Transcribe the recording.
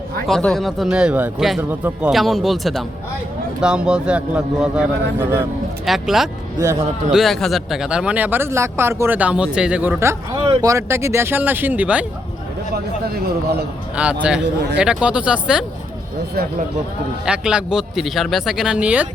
কত? কেনা তো নেই ভাই, খদ্দের পত্র কম। কেমন বলছে দাম? দাম বলছে 1,02,000, 1,000। 1 লাখ 2-1 হাজার টাকা। 2-1 হাজার টাকা, তার মানে এভারেজ লাখ পার করে দাম হচ্ছে এই যে গরুটা। পরেরটা কি দেশাল না সিন্ধি ভাই? এটা পাকিস্তানি গরু, ভালো। আচ্ছা, এটা কত চাচ্ছেন? এটা হচ্ছে 1,32,000। 1,32,000। আর বেচা কেনা নিয়ে?